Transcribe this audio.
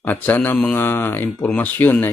At sana mga impormasyon na